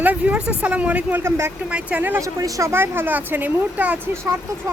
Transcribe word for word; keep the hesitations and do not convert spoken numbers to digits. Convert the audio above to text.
Hello viewers, আসসালামু আলাইকুম, welcome back to my channel. আশা করি সবাই ভালো আছেন। এই মুহূর্তে আছি সার্থক।